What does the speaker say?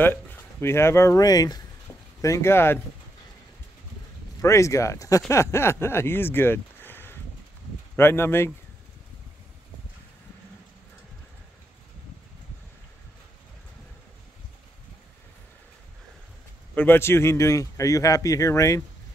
But we have our rain. Thank God. Praise God. He's good. Right, Nutmeg? What about you, Hindungi? Are you happy to hear rain?